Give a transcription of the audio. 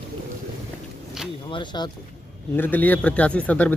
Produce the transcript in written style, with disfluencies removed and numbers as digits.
जी, हमारे साथ निर्दलीय प्रत्याशी सदर।